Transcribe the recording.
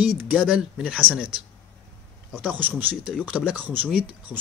جبل من الحسنات، أو تأخذ 500، يكتب لك 500.